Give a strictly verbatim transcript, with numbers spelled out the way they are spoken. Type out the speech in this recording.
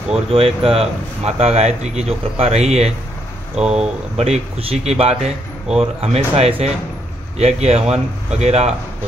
और जो एक माता गायत्री की जो कृपा रही है तो बड़ी खुशी की बात है। और हमेशा ऐसे यज्ञ हवन वगैरह।